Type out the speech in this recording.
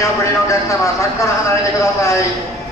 送りのお客様、柵から離れてください。